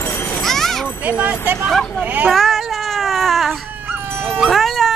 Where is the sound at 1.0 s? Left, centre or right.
Right.